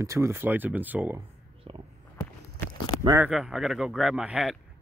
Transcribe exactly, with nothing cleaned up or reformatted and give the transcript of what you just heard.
And two of the flights have been solo. So, America, I gotta go grab my hat.